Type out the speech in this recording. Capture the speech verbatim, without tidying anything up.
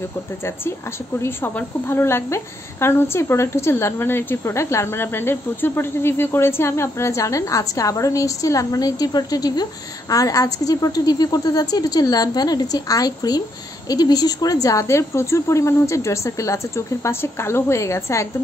করতে চাচ্ছি। আশা করি সবার খুব ভালো লাগবে, কারণ হচ্ছে এই প্রোডাক্ট হচ্ছে লানভানার একটি প্রোডাক্ট। লানভানা ব্র্যান্ডের প্রচুর প্রোডাক্টের রিভিউ করেছি আমি, আপনারা জানেন। আজকে আবারও নিয়ে এসেছি লানভানার একটি প্রোডাক্টের রিভিউ। আর আজকে যে প্রোডাক্টের রিভিউ করতে যাচ্ছি এটা হচ্ছে লানভানা, এটা হচ্ছে আই ক্রিম। এটি বিশেষ করে যাদের প্রচুর পরিমাণ হচ্ছে ডার্ক সার্কেল আছে, চোখের পাশে কালো হয়ে গেছে, একদম।